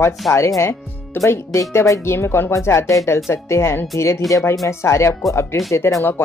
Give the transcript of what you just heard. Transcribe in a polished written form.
बहुत सारे हैं। तो भाई देखते हैं भाई गेम में कौन कौन से आते हैं डल सकते हैं। एंड धीरे धीरे भाई मैं सारे आपको अपडेट्स देते रहूँगा।